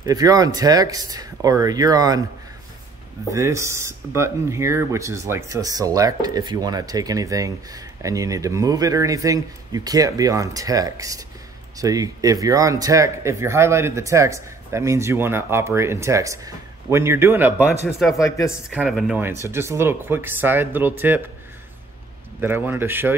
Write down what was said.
If you're on text or you're on this button here, which is like the select, if you want to take anything and you need to move it or anything, you can't be on text. So if you're on text, if you're highlighted the text, that means you want to operate in text. When you're doing a bunch of stuff like this, it's kind of annoying. So just a little quick side little tip that I wanted to show